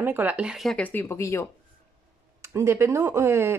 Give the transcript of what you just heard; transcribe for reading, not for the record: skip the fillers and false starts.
Con la alergia que estoy un poquillo. Dependo.